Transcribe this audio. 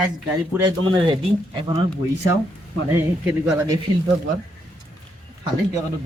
গাড়ী পূৰা একদম মানে ৰেডি। এখন বহি চাওঁ মানে কেনেকুৱা লাগে ফিল্ডটো একবাৰ। ভালেই দিয়ক আৰু।